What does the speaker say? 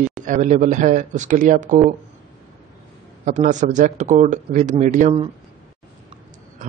Available है। उसके लिए आपको अपना subject code with medium.